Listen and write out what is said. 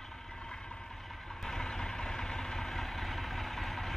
(no speech)